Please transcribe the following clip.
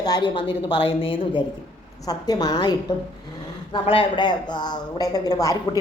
കാര്യം വന്നിരുന്ന് പറയുന്നതെന്ന് വിചാരിക്കും. സത്യമായിട്ടും നമ്മളെ ഇവിടെയൊക്കെ ഇങ്ങനെ വാരിക്കൂട്ടി.